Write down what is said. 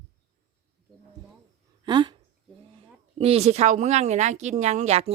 ฮะ นี่สิเข้าเมืองนี่นะกินหยังอยาก